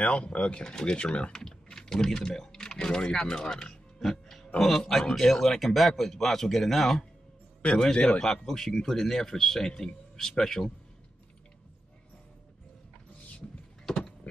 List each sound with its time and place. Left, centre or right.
0.0 s speech: left
1.3 s speech: centre
4.0 s music: centre
4.6 s speech: centre
7.6 s speech: left
8.2 s speech: centre
13.8 s a sound: centre